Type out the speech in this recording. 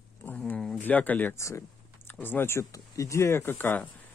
Для коллекции. Значит, идея какая?